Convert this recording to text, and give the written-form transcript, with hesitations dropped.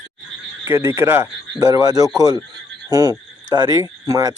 કે દીકરા, દરવાજો ખોલ, હું તારી મા.